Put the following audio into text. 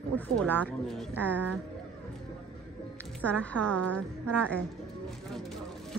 والفولار. صراحة رائع.